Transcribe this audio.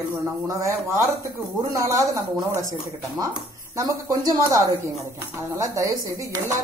உணவை வாரத்துக்கு ஒரு நாளாவது நம்ம உணவுல சேர்த்துக்கிட்டோமா நமக்கு கொஞ்சமாவது ஆரோக்கியம் கிடைக்கும். அதனால தயவு செய்து எல்லாரும்.